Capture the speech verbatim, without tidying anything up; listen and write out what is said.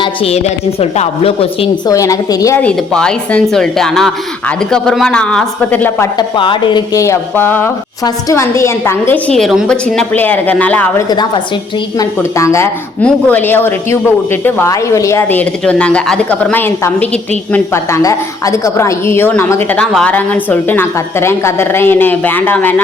என்னாச்சு ஏதாச்சுன்னு சொல்லிட்டு அவ்வளோ கொஸ்டின். ஸோ எனக்கு தெரியாது இது பாய்சன் சொல்லிட்டு. ஆனால் அதுக்கப்புறமா நான் ஆஸ்பத்திரியில் பட்ட பாடு இருக்கே அப்பா. ஃபஸ்ட்டு வந்து என் தங்கச்சி ரொம்ப சின்ன பிள்ளையா இருக்கிறனால அவளுக்கு தான் ஃபஸ்ட்டு ட்ரீட்மெண்ட் கொடுத்தாங்க. மூக்கு வழியாக ஒரு டியூப்பை விட்டுட்டு வாய் வழியாக அதை எடுத்துகிட்டு வந்தாங்க. அதுக்கப்புறமா என் தம்பிக்கு ட்ரீட்மெண்ட் பார்த்தாங்க. அதுக்கப்புறம் ஐயோ நம்மக்கிட்ட தான் வாராங்கன்னு சொல்லிட்டு நான் கத்துறேன் கதறேன், என்னை வேண்டாம் வேண்டாம்.